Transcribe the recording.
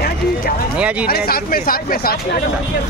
नेहा जी, साथ में, साथ में, साथ में।